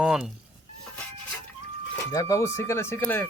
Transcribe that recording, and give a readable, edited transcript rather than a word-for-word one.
দেখ বাবু, সিকেলে সিকেলে।